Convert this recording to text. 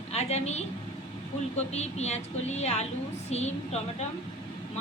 আজ আমি ফুলকপি, পেঁয়াজকলি, আলু, শিম, টমেটো।